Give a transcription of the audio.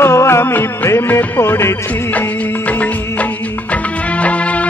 আমি প্রেমে পড়েছি।